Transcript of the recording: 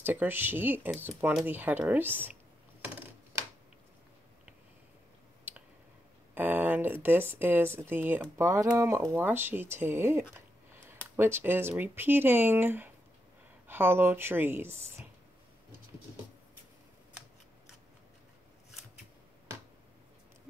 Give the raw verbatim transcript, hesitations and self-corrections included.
Sticker sheet is one of the headers. And this is the bottom washi tape, which is repeating hollow trees.